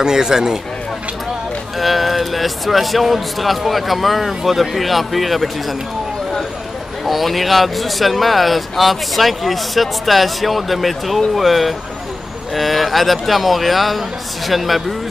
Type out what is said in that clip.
Dernières années? La situation du transport en commun va de pire en pire avec les années. On est rendu seulement à entre 5 et 7 stations de métro adaptées à Montréal, si je ne m'abuse.